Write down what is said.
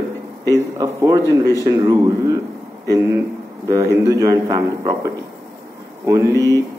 Is a four generation rule in the Hindu joint family property. Only